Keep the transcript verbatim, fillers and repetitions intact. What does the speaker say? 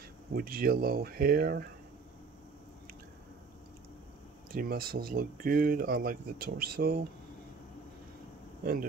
with yellow hair. The muscles look good. I like the torso and the